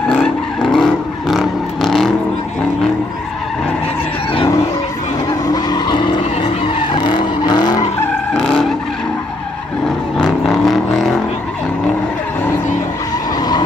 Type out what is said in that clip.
(no speech)